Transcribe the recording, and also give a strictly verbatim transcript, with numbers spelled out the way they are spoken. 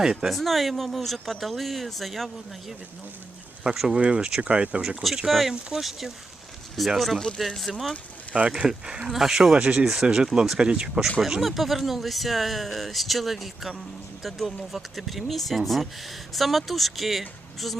Знаєте? Знаємо, ми вже подали заяву на її відновлення. Так що ви чекаєте вже коштів, Чекаємо коштів. Скоро Ясно. буде зима. Так? Так. А що у вас із житлом, скажіть, пошкоджено? Ми повернулися з чоловіком додому в октябрі місяці. Самотужки вже з